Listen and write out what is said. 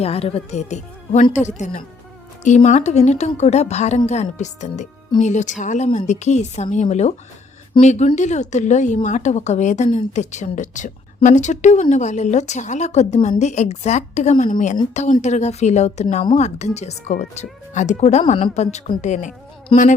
6వ తేదీ ఒంటరితనం. ఈ మాట వినటం కూడా భారంగా అనిపిస్తుంది. మీలో చాలామందికి ఈ సమయంలో మీ గుండె లోతుల్లో ఈ మాట ఒక వేదనను తెచ్చుండొచ్చు. మన చుట్టూ ఉన్న వాళ్ళల్లో చాలా కొద్దిమంది ఎగ్జాక్ట్గా మనం ఎంత ఒంటరిగా ఫీల్ అవుతున్నామో అర్థం చేసుకోవచ్చు. అది కూడా మనం పంచుకుంటేనే. మన